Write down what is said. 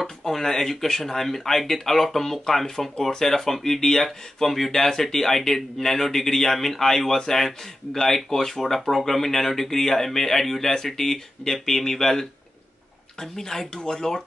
Of online education. I mean, I did a lot of MOOC, I mean, from Coursera, from EDX, from Udacity. I did Nanodegree. I mean, I was a guide coach for the programming Nanodegree. I mean, at Udacity, they pay me well. I mean, I do a lot.